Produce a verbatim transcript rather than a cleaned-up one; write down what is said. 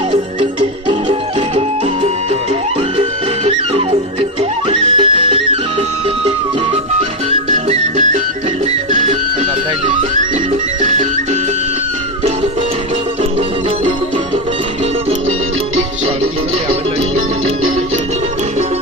সরেন, পিছনে।